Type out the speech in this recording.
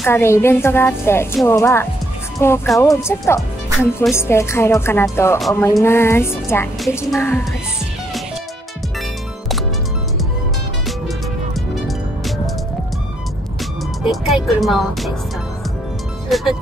岡でイベントがあって、今日は福岡をちょっと観光して帰ろうかなと思います。じゃあ行ってきます。でっかい車を運転してます。